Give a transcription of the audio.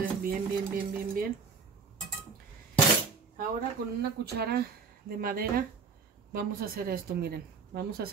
Bien, bien, bien, bien, bien. Ahora con una cuchara de madera vamos a hacer esto, miren. Vamos a hacer.